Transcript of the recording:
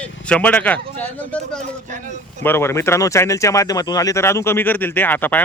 100%. Channel तर्फे आले. बरोबर. मित्रांनो, चॅनलच्या माध्यमातून आले तर अजून कमी करतील ते. आता पाय.